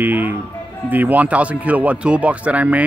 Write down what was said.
The 1000 kilowatt toolbox that I made.